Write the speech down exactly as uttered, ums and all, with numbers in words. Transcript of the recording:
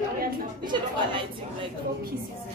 You should look at lighting like four pieces.